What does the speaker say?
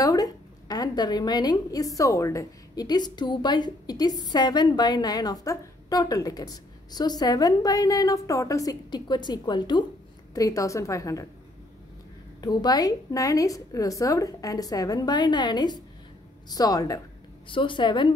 And the remaining is sold. It is 7 by 9 of the total tickets. So 7 by 9 of total tickets equal to 3500. 2 by 9 is reserved and 7 by 9 is sold. So 7